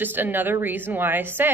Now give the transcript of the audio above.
Just another reason why I say